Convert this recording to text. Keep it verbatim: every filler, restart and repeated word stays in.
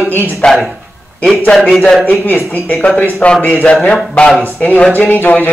એ જ તારીખ એક ચાર બે હજાર એકવીસ થી એકત્રીસ ત્રણ બે હજાર ને બાવીસ એની વચ્ચેની જ હોવી જોઈએ.